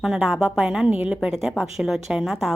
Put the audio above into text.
మన డాబా పైన నీళ్లు పెడితే పక్షులు వచ్చైనా.